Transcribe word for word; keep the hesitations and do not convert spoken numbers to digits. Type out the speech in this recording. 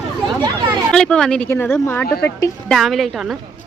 ഞങ്ങളിപ്പോൾ വന്നിരിക്കുന്നത് മാട്ടുപ്പെട്ടി ഡാമിലേക്കാണ്.